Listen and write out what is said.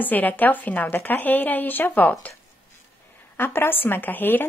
Fazer até o final da carreira e já volto. A próxima carreira,